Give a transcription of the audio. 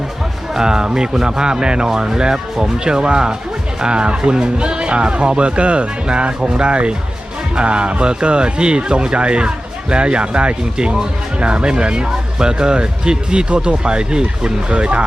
มีคุณภาพแน่นอน และผมเชื่อว่า คุณคอเบอร์เกอร์นะคงได้ เบอร์เกอร์ที่ตรงใจและอยากได้จริงๆนะไม่เหมือนเบอร์เกอร์ที่ทั่วๆไปที่คุณเคยทาน